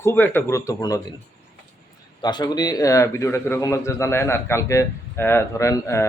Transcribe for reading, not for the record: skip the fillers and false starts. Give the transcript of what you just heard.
খুব একটা গুরুত্বপূর্ণ দিন। তো আশা করি ভিডিওটা কীরকম লাগছে জানায়েন। আর কালকে ধরেন।